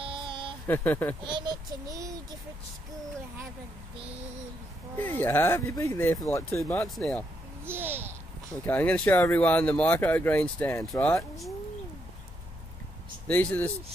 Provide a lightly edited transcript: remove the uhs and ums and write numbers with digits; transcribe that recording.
And it's a new different school I haven't been before. Yeah, you have. You've been there for like 2 months now. Yeah. Okay, I'm going to show everyone the microgreen stands, right? Ooh. These are the